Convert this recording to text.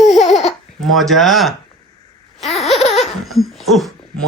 মজা। উহ।